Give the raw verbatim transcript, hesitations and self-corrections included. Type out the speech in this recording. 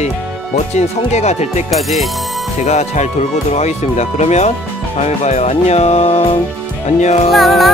멋진 성게가 될 때까지 제가 잘 돌보도록 하겠습니다. 그러면 다음에 봐요. 안녕. 안녕.